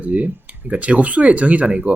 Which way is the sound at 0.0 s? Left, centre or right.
Right.